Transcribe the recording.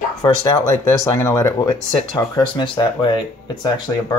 For a stout like this, I'm going to let it sit till Christmas. That way it's actually a